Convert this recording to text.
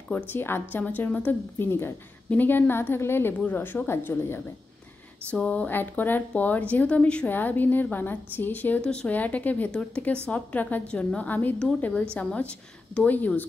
করছি আধ চামচের মতো ভিনিগার। ভিনিগার না থাকলে লেবুর রসও কাজ চলে যাবে। সো অ্যাড করার পর যেহেতু আমি সয়াবিনের বানাচ্ছি, সেহেতু সয়াটাকে ভেতর থেকে সফট রাখার জন্য আমি 2 টেবিল চামচ দই ইউজ।